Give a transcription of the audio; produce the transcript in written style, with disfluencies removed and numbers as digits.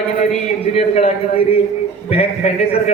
ಆಗಿದ್ದೀರಿ, ಇಂಜಿನಿಯರ್ಗಳಾಗಿದ್ದೀರಿ, bank manager.